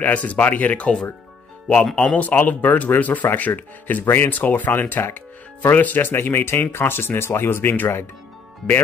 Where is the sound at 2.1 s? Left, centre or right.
Left.